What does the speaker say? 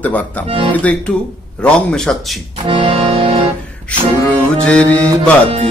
পারতাম, কিন্তু একটু রং মেশাচ্ছি। সূরজেরই বাতি।